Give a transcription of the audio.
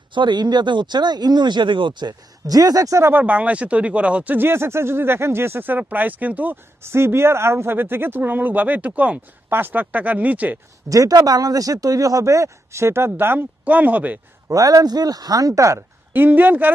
Sorry, ইন্ডিয়াতে হচ্ছে না, ইন্দোনেশিয়া থেকে হচ্ছে। জিএসএক্স এর আবার বাংলাদেশে তৈরি করা হচ্ছে। জিএসএক্স এর যদি দেখেন, জিএসএক্স এর প্রাইস কিন্তু সিবিআর R15 এর থেকে তুলনামূলকভাবে একটু কম, 5 লাখ টাকার নিচে। যেটা বাংলাদেশে তৈরি হবে সেটার দাম কম হবে। Royal Enfield Hunter Indian.